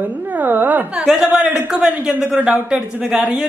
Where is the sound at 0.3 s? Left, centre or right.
Right.